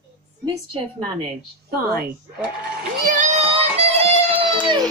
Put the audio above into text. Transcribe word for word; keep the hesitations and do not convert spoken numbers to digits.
Mischief managed. Bye. What? Yeah!